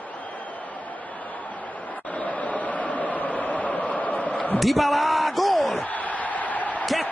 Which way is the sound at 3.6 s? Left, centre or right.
Left.